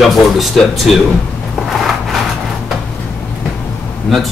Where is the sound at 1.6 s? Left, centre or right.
Centre.